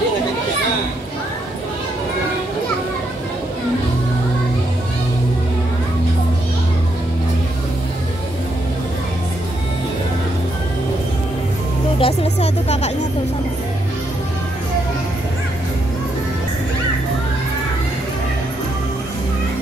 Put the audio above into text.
Tuh udah selesai tuh kakaknya tuh sana.